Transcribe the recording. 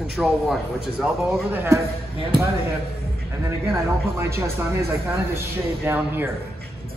Control one, which is elbow over the head, hand by the hip, and then again, I don't put my chest on his, I kind of just shade down here.